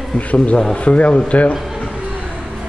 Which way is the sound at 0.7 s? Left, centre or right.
Left.